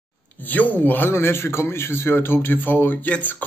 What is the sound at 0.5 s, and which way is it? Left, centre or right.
Speech, left.